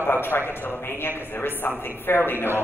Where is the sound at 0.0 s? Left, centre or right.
Left.